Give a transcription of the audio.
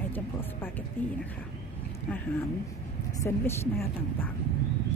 จำพวกสปาเกตตี้นะคะ อาหารแซนด์วิชนะคะต่างๆ